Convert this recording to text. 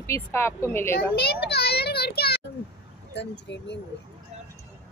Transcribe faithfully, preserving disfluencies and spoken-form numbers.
Rupees का आपको मिलेगा। पता नहीं।